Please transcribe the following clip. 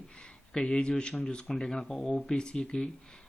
ఇక ఏజ్ విషయం చూసుకుంటే కనుక ఓబీసీకి